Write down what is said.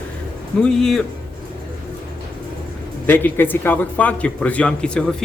Ну і декілька цікавих фактів про зйомки цього фільму.